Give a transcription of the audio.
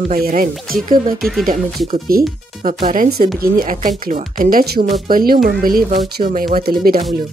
Pembayaran. Jika baki tidak mencukupi, paparan sebegini akan keluar. Anda cuma perlu membeli voucher Maiwa terlebih dahulu.